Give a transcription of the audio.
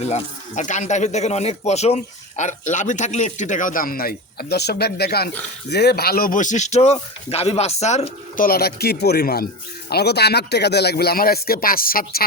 দিলাম। আর কানটা দেখেন অনেক পশম, আর লাভই থাকলে একটি টাকাও দাম নাই। আর দর্শক দেখান যে ভালো বৈশিষ্ট্য গাভী বাচ্চার তলাটা কি পরিমাণ। আমার কথা আমার টাকা দেওয়া লাগবে না। আমার আজকে 5 7।